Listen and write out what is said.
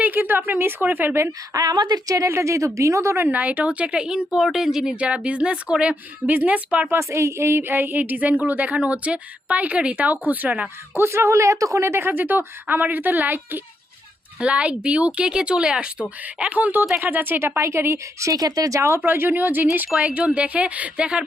কিন্তু আপনি মিস করে ফেলবেন। আর আমাদের চ্যানেলটা যেহেতু বিনোদনের না, এটা হচ্ছে একটা ইম্পর্টেন্ট জিনিস, যারা বিজনেস করে, বিজনেস পারপাস এই এই এই এই ডিজাইনগুলো দেখানো হচ্ছে পাইকারি, তাও খুচরা না। খুচরা হলে এতক্ষণে দেখা যেত আমার এটাতে like like view কে কে চলে আসতো। এখন তো দেখা যাচ্ছে এটা পাইকারি, সেই ক্ষেত্রে যাওয়া প্রয়োজনীয় জিনিস, কয়েকজন দেখে দেখার।